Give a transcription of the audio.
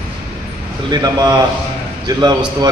ಇಲ್ಲಿ ನಮ್ಮ ಜಿಲ್ಲಾ ಉಸ್ತುವಾರಿ.